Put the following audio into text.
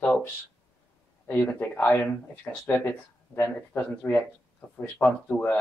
Isotopes. You can take iron, if you can strip it, then it doesn't respond to.